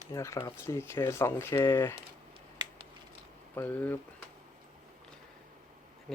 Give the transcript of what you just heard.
นี่นะครับ 4K 2K ปึ๊บ